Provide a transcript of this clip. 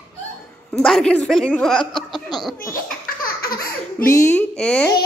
বার্কের spelling ball. BA।